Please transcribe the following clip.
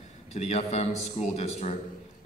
To the FM School District.